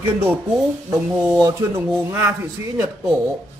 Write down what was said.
Kiên đồ cũ, đồng hồ chuyên đồng hồ Nga, Thụy Sĩ, Nhật cổ.